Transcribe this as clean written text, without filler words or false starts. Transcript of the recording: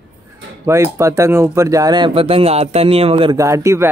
भाई पतंग ऊपर जा रहे हैं, पतंग आता नहीं है मगर घाटी पे।